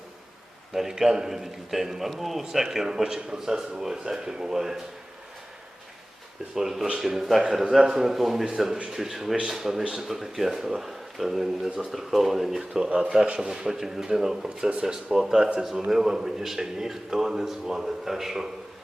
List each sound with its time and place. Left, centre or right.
0.7 s a man's voice: centre
6.6 s a man's voice: centre
15.1 s a man's voice: centre